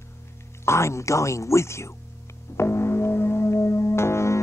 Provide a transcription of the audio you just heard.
I'm going with you.